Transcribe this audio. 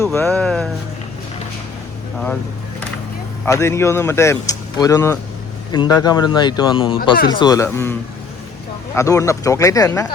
അത് എനിക്ക് തോന്നുന്നു മറ്റേ ഓരോന്ന് ഉണ്ടാക്കാൻ പറ്റുന്ന ഐറ്റം ആണെന്ന് തോന്നുന്നു, പസിൽസ് പോലെ. അതുകൊണ്ട് ചോക്ലേറ്റ് തന്നെ.